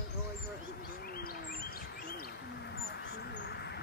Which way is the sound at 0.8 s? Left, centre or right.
Left.